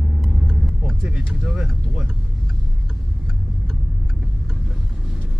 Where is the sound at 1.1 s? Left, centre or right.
Centre.